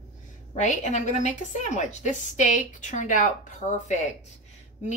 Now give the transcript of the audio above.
Right? And I'm going to make a sandwich. This steak turned out perfect.